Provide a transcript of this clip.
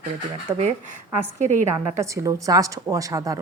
করে দেবেন। তবে আজকের এই রান্নাটা ছিল জাস্ট অসাধারণ।